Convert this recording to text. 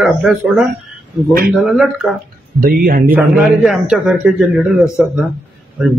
अभ्यास सोडा, गोविंदाला लटका. दही हंडी सांगणारे जे आमच्यासारखे जे लीडर असतात ना, म्हणजे.